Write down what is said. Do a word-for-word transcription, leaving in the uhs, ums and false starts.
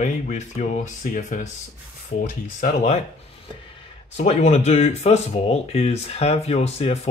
With your C F S forty satellite. So what you want to do first of all is have your C F